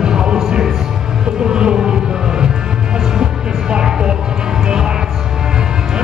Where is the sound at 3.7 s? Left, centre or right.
Right.